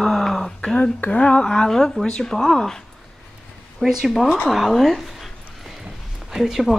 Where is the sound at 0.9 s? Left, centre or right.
Left; by 2.8 s centre.